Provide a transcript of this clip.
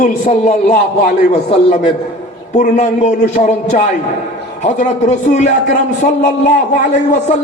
সাল্লাল্লাহু আলাইহি ওয়াসাল্লামের পূর্ণাঙ্গ অনুসরণ চাই। হযরত রসুল আকরাম সাল্লাল্লাহু আলাইহি ওয়াসাল্লাম।